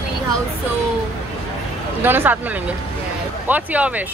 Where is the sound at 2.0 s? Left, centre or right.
Centre.